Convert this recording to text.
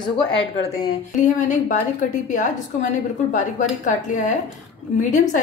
चीज़ों को ऐड करते हैं। लिए मैंने एक बारीक कटी प्याज, जिसको मैंने बिल्कुल बारीक बारीक काट लिया है, मीडियम साइज।